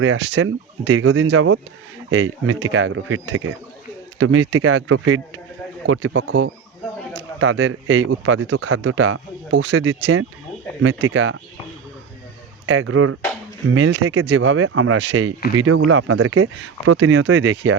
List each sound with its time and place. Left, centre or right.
0.0 s speech: right
12.6 s speech: right